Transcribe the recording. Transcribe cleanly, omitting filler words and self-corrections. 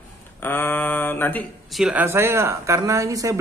Nanti saya karena ini saya.